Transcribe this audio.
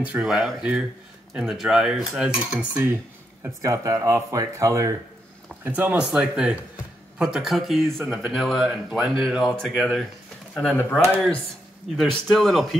Throughout here in the Dreyer's, as you can see, it's got that off-white color. It's almost like they put the cookies and the vanilla and blended it all together. And then the Breyers, there's still little pieces.